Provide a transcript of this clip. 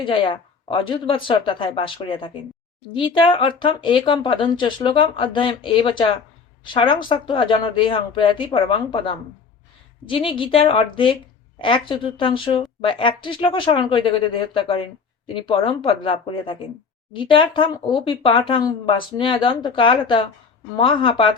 যাইয়া অযুত বৎসর তথায় বাস করিয়া থাকেন। গীতা অর্থম একম পদঞ্চ শ্লোকম অধ্যায়ম এব চ স্মরং সত্ত্বা জনদেহং প্রয়াতি পরমং পদম। যিনি গীতার অর্ধেক, এক চতুর্থাংশ বা একটি শ্লোক স্মরণ করিতে করিতে দেহত্যাগ করেন, তিনি পরম পদ লাভ করিয়া থাকেন। গীতার্থম ওপি পাঠং বাষ্ণয়াদন্ত কালত মহাপাত।